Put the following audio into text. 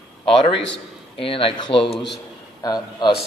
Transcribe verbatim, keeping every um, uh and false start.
Arteries, and I close uh, a